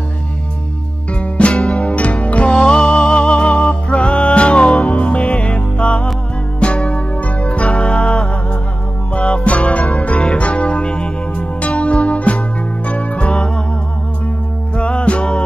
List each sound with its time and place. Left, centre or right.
1.4 s music: left
14.8 s music: left